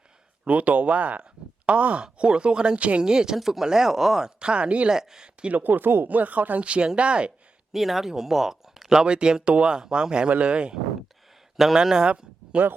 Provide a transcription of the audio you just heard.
รู้ตัวว่าอ๋อคู่ต่อสู้เข้าทางเฉียงนี้ฉันฝึกมาแล้วอ๋อท่านี้แหละ ที่เราคู่ต่อสู้เมื่อเข้าทางเฉียงได้ นี่นะครับที่ผมบอก เราไปเตรียมตัววางแผนมาเลย ดังนั้นนะครับ เมื่อ